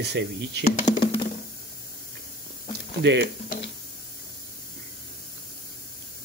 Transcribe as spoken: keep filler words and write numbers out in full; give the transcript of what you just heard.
Ceviche. De.